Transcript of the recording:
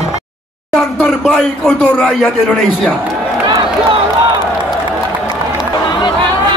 Yang terbaik untuk rakyat Indonesia.